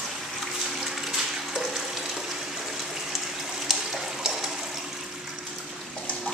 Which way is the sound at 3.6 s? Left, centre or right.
Centre.